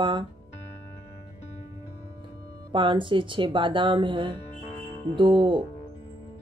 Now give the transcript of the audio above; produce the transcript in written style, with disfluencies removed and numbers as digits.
5 से 6 बादाम हैं, 2।